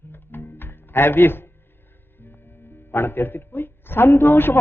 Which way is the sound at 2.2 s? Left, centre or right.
Left.